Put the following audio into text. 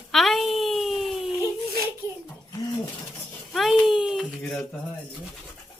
Ay. Ay. Hadi biraz daha elle.